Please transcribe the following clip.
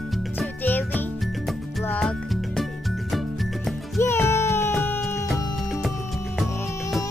To Daily Vlog. Yay!